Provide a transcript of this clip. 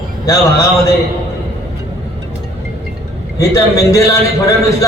या भागामध्ये हे त्या मिंधेला आणि फडणवीसला.